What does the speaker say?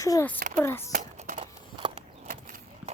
Şurası, burası.